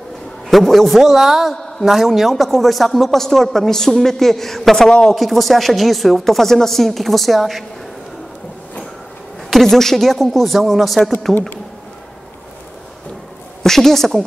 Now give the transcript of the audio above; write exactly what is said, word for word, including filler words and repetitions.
Eu, eu vou lá na reunião para conversar com o meu pastor, para me submeter, para falar, ó, o que que você acha disso? Eu estou fazendo assim, o que que você acha? Queridos, eu cheguei à conclusão, eu não acerto tudo. Eu cheguei a essa conclusão.